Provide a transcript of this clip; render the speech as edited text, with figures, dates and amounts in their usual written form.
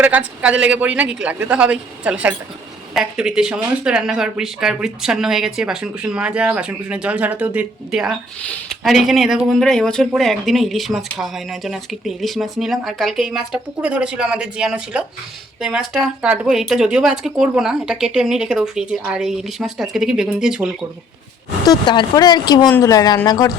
কাজে লেগে পড়ি না কি লাগতে তো হবেই। চলো সাথে থাকো। এক তুড়িতে সমস্ত রান্নাঘর পরিষ্কার পরিচ্ছন্ন হয়ে গেছে, বাসন কুসন মাজা, বাসন কুসনের জল ঝরাতেও দেয়া। আর এখানে দেখো বন্ধুরা, এবছর পরে একদিনও ইলিশ মাছ খাওয়া হয় না, ওই জন্য আজকে একটু ইলিশ মাছ নিলাম। আর কালকে এই মাছটা পুকুরে ধরেছিল, আমাদের জিয়ানো ছিল, তো এই মাছটা কাটবো। এইটা যদিও বা আজকে করবো না, এটা কেটে এমনি রেখে দেবো ফ্রিজে। আর এই ইলিশ মাছটা আজকে দেখি বেগুন দিয়ে ঝোল করবো। তো তারপরে আর কি বন্ধুরা, রান্নাঘর।